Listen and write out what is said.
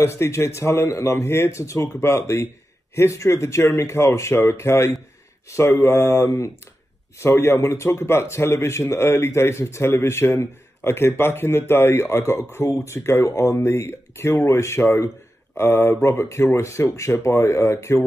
It's DJ Talent, and I'm here to talk about the history of the Jeremy Kyle Show, okay? So yeah, I'm going to talk about television, the early days of television. Okay, back in the day, I got a call to go on the Kilroy Show, Robert Kilroy Silk Show by